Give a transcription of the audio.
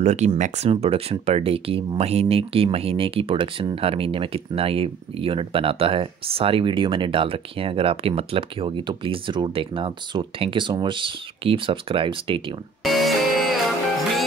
की maximum production per day की, महीने की प्रोडक्शन, हर महीने में कितना ये यूनिट बनाता है, सारी वीडियो मैंने डाल रखी है। अगर आपके मतलब की होगी तो प्लीज़ ज़रूर देखना। So thank you so much, keep subscribe, stay tune.